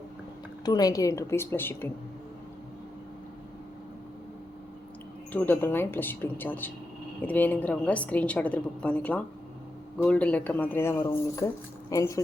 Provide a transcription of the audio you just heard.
₹299 plus shipping, 299 plus shipping charge. இது வேணுங்கிறவங்க screenshot எடுத்து புக் பண்ணிக்கலாம். கோல்டில் இருக்க மாதிரி தான் வரும் உங்களுக்கு. And full.